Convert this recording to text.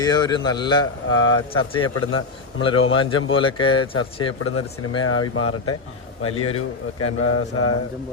ഒരു നല്ല ചർച്ച ചെയ്യപ്പെടുന്ന, നമ്മൾ രോമാഞ്ചം പോലൊക്കെ ചർച്ച ചെയ്യപ്പെടുന്ന ഒരു സിനിമയായി മാറട്ടെ. വലിയൊരു ക്യാൻവാസ്.